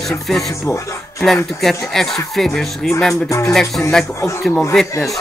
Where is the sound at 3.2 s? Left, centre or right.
Left.